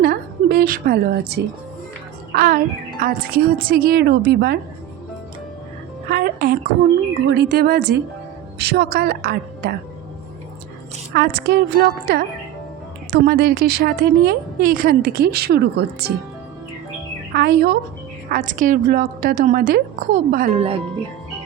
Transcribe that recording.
না, বেশ ভালো আছি। আর আজকে হচ্ছে গিয়ে রবিবার, আর এখন ঘড়িতে বাজে সকাল 8টা। আজকের ভ্লগটা তোমাদেরকে সাথে নিয়ে এইখান থেকেই শুরু করছি। I hope আজকের ব্লগটা তোমাদের খুব ভালো লাগবে।